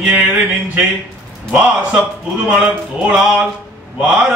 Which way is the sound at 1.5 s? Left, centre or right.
Centre.